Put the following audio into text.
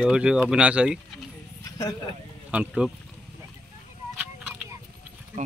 ହେଉଛି ଅବିନାଶ ଭାଇ, ସନ୍ତୁ।